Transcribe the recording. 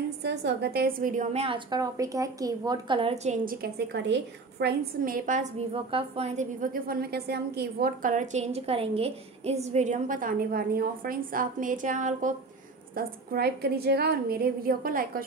Friends, स्वागत है इस वीडियो में। आज का टॉपिक है keyboard colour change कैसे करें। फ्रेंड्स, मेरे पास वीवो का फ़ोन है, तो वीवो के फ़ोन में कैसे हम keyboard colour change करेंगे इस वीडियो में बताने वाली हूँ। और फ्रेंड्स, आप मेरे चैनल को सब्सक्राइब कर लीजिएगा और मेरे वीडियो को लाइक और।